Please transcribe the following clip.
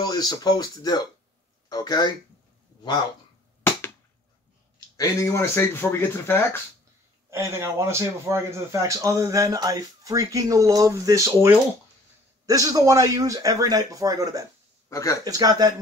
Is supposed to do. Okay? Wow. Anything you want to say before we get to the facts? Anything I want to say before I get to the facts other than I freaking love this oil. This is the one I use every night before I go to bed. Okay. It's got that